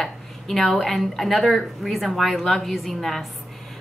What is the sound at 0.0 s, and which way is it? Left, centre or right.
A woman's voice, centre.